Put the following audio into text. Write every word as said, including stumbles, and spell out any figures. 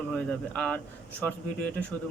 হয়ে যাবে। আর শর্টস ভিডিওটা শুধু।